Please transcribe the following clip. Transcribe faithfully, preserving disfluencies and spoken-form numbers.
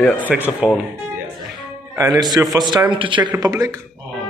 Yeah, saxophone. Yes. And it's your first time to Czech Republic?